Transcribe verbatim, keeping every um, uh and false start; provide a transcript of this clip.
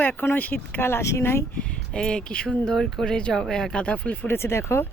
এখনও শীতকাল আসি নাই, কি সুন্দর করে গাঁদা ফুল ফুটেছে দেখো।